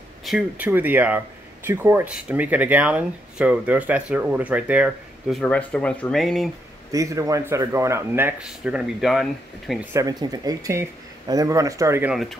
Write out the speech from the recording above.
Two of the 2 quarts to make it a gallon. So that's their orders right there. Those are the rest of the ones remaining. These are the ones that are going out next. They're going to be done between the 17th and 18th. And then we're going to start again on the